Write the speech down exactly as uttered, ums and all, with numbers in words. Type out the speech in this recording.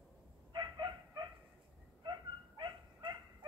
(no speech)